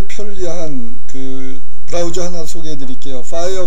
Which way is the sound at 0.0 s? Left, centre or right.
Centre.